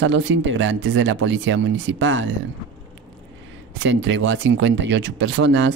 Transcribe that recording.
A los integrantes de la Policía Municipal. Se entregó a 58 personas.